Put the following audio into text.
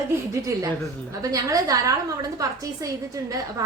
കേട്ടിട്ടില്ല. അപ്പൊ ഞങ്ങള് ധാരാളം അവിടെ നിന്ന് പർച്ചേസ് ചെയ്തിട്ടുണ്ട്. അപ്പൊ.